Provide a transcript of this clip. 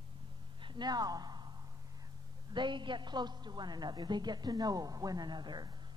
Now, they get close to one another. They get to know one another.